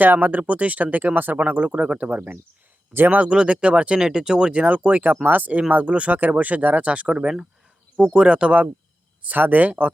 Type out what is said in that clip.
আমাদের প্রতিষ্ঠান থেকে মাছের পোনাগুলো ক্রয় করতে পারবেন। যে মাছগুলো দেখতে পাচ্ছেন এটি হচ্ছে অরিজিনাল কই কাপ মাছ। এই মাছগুলো শখের বসে যারা চাষ করবেন পুকুরে অথবা ছাদে।